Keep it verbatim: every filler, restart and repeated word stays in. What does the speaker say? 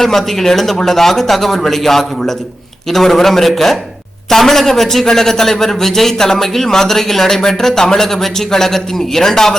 மத்தியில் எழுந்துள்ளதாக தகவல் வெளியாகியுள்ளது. இது ஒரு புறம் இருக்க, தமிழக வெற்றி கழக தலைவர் விஜய் தலைமையில் மதுரையில் நடைபெற்ற தமிழக வெற்றி கழகத்தின் இரண்டாவது.